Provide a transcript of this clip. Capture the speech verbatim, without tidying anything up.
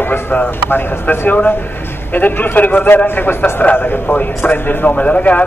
Questa manifestazione, ed è giusto ricordare anche questa strada che poi prende il nome dalla gara.